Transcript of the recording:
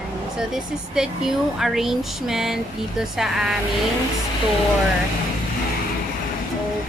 So this is the new arrangement dito sa aming store.